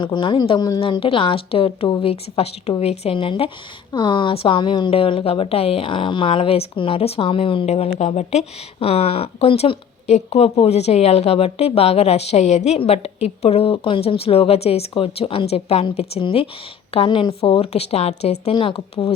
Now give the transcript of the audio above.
అనుకున్నాను. ఇంతకుముందు అంటే last 2 weeks, first 2 weeks ఏంటంటే స్వామి ఉండేవాళ్ళు కాబట్టి మాల వేసుకున్నారు. స్వామి ఉండేవాళ్ళు కాబట్టి కొంచెం ఎక్కువ పూజ చేయాలి కాబట్టి బాగా రష్ అయ్యేది. బట్ ఇప్పుడు కొంచెం స్లోగా చేసుకోవచ్చు అని చెప్పి అనిపించింది. కానీ నేను 4కి స్టార్ట్ చేస్తే నాకు పూజ.